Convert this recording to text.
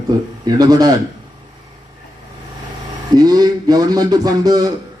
ഇടപെടാൻ ഈ government fund.